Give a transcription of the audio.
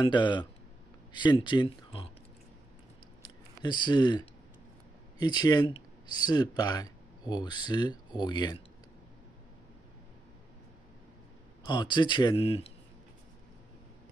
的现金哦，这是1455元。哦，之前。